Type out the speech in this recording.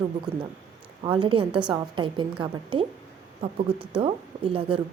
రుబ్బుకుందాం. Already అంతా soft అయిపోయింది కాబట్టి పప్పు గుత్తితో ఇలాగ.